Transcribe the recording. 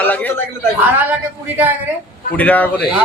লাগে? ভাড়া লাগে 20 টাকা করে। 20 টাকা করে।